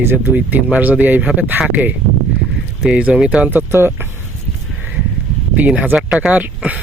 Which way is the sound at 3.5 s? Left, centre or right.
Right.